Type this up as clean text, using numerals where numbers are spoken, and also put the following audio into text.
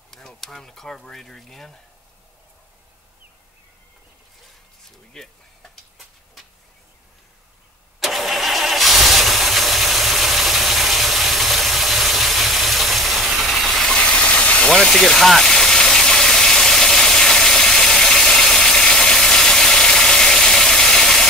Now we'll prime the carburetor again. See what we get. I want it to get hot.